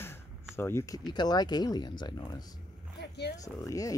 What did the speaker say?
So you can like aliens, I notice. Heck yeah. So yeah,